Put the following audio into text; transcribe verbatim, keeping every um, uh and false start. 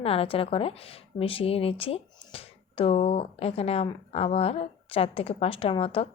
নাড়াচাড়া করে মিশিয়ে নিচ্ছি। তো এখানে আবার চার থেকে পাঁচটার মতো।